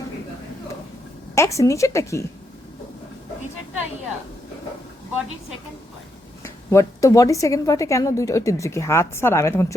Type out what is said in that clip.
এক নিচেরটা কি? নিচেরটা ইয়া, বডির সেকেন্ড পার্ট। তো বডি সেকেন্ড পার্টে কেন দুইটা? ওইটা দুটো কি হাত ছাড়া? আমি তখন।